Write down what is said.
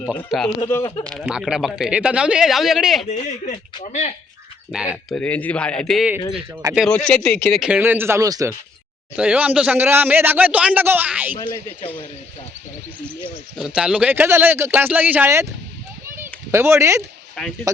बघता माकडा बघते. ए, जाऊ दे, जाऊ दे इकडे. नाही, तो त्यांची ते ते रोजचे ते खेळणं यांचं चालू असतं. तर ह्यो आमचा संग्राम. हे दाखव, तोंड दाखव. आय. तर चाललो काय? काय झालं क्लासला की शाळेत? बोर्डीत.